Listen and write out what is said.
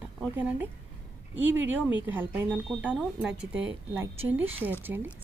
ఓకేనండి, ఈ వీడియో మీకు హెల్ప్ అయింది అనుకుంటాను. నచ్చితే లైక్ చేయండి, షేర్ చేయండి.